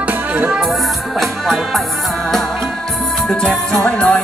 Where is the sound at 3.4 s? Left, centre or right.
Centre.